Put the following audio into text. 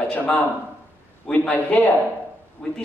Pachamama, with my hair, with this.